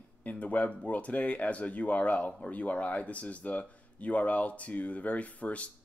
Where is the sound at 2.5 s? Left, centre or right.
Left.